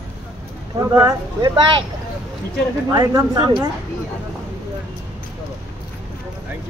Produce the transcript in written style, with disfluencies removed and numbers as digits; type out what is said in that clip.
भाई एकदम सामने।